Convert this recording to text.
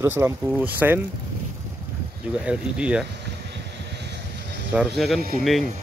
Terus lampu sen juga LED ya. Seharusnya kan kuning.